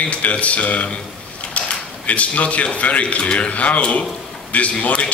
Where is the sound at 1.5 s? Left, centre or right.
Left.